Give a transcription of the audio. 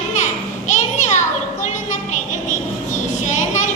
മണ്ണ് എന്നിവ ഉൾക്കൊള്ളുന്ന പ്രകൃതി ഈശ്വരൻ.